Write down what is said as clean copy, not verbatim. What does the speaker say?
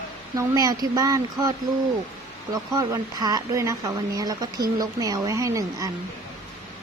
น้องแมวที่บ้านคลอดลูกแล้วคลอดวันพระด้วยนะคะ วันนี้แล้วก็ทิ้งรกแมวไว้ให้หนึ่งอัน